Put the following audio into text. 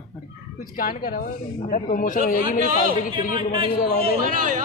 कुछ कांड करा हुआ है। अबे प्रमोशन हो जाएगी मेरी, फालतू की फ्री की प्रमोशन क्यों करवाऊं भाई मैं?